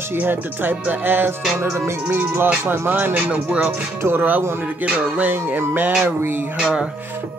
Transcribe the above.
She had the type of ass on her to make me lost my mind in the world. Told her I wanted to get her a ring and marry her.